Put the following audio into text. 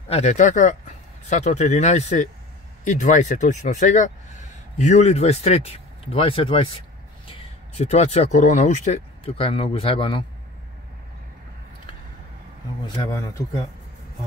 Ете така, сатот 11:20 точно сега, јули 23, 2020. Ситуација корона уште, тука е многу заебано. Многу заебано тука.